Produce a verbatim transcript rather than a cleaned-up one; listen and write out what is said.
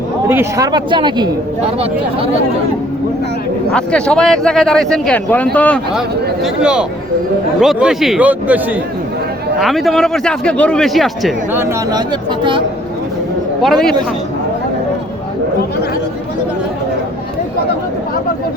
এটা কি ষাঁড় বাচ্চা নাকি? আজকে সবাই এক জায়গায় দাঁড়াইছেন কেন বলেন তো? রোদ বেশি। রোদ বেশি। আমি তো মনে করছি আজকে গরু বেশি আসছে। না না না, যে ফাঁকা। পরে দেখি।